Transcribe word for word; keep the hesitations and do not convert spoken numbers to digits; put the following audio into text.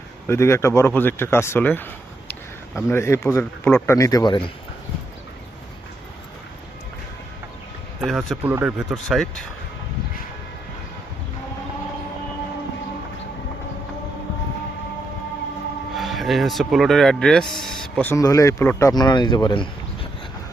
ওইদিকে একটা বড় প্রজেক্টের কাজ চলে, আপনারা এই প্রজেক্ট প্লটটা নিতে পারেন। এই হচ্ছে প্লটের ভেতর সাইড। এই হচ্ছে প্লটের অ্যাড্রেস। পছন্দ হলে এই প্লটটা আপনারা নিতে পারেন।